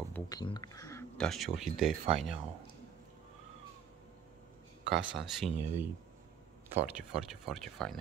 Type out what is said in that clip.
Booking. Dar ce orhidee faine au. Casa în sine e foarte, foarte, foarte faină.